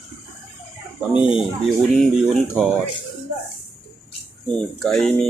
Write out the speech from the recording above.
ก็มีบีฮุน บีฮุนทอด มีไก่ มี